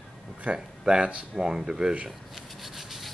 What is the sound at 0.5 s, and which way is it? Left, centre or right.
Speech, centre.